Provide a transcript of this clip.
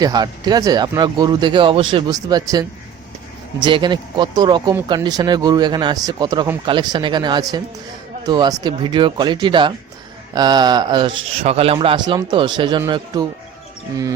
হাট, ঠিক আছে? আপনারা গরু দেখে অবশ্যই বুঝতে পারছেন যে এখানে কত রকম কন্ডিশনের গরু এখানে আসছে, কত রকম কালেকশন এখানে আছে। তো আজকে ভিডিওর কোয়ালিটিটা সকালে আমরা আসলাম তো সেজন্য একটু।